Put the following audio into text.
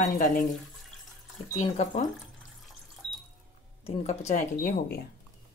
पानी डालेंगे। 3 कप चाय के लिए हो गया।